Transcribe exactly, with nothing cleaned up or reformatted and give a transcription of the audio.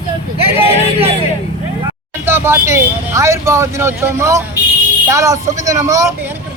Janata party ఆవిర్భావ దినోత్సవము చాలా శుభదినము.